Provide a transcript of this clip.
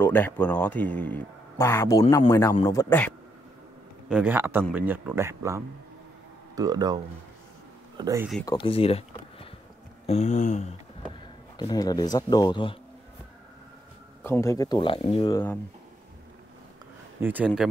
Độ đẹp của nó thì 3, 4, 50 năm nó vẫn đẹp. Nên cái hạ tầng bên Nhật nó đẹp lắm. Tựa đầu. Ở đây thì có cái gì đây? À, cái này là để dắt đồ thôi. Không thấy cái tủ lạnh như trên cái.